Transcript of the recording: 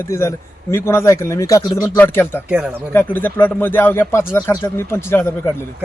ते झालं. मी कोणाचं ऐकलं नाही. मी काकडीचा पण प्लॉट केलता. केलेला, बरोबर. काकडीच्या प्लॉटमध्ये अवघ्या 5,000 खर्चात मी 45,000 रुपये काढलेले.